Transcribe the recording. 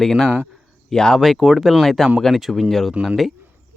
కలిగిన 50 కోడి పిల్లలను అయితే అమ్మకానికి చూపించడం జరుగుతుందండి.